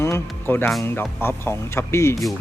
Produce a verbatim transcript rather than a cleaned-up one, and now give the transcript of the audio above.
โกดัง drop off ของ Shopee อยู่